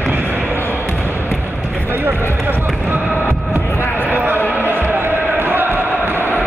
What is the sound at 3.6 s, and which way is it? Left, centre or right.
Basketball bounce, left.